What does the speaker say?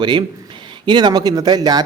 വരെയും. ഇനി നമുക്ക് ഇന്നത്തെ.